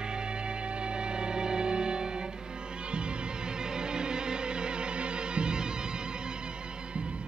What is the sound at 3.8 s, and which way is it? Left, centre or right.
Music, right.